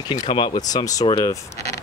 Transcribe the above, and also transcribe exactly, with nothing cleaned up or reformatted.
Can come up with some sort of